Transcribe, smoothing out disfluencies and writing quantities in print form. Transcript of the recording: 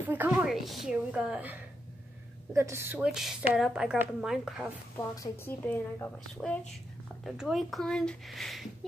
If we come over here, we got the Switch set up. I grabbed a Minecraft box, I keep it, and I got my Switch, got the Joy-Cons.